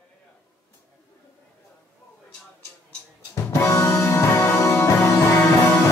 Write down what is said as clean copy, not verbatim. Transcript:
(no speech)